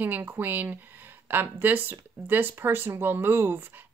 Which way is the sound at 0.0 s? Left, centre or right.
Right.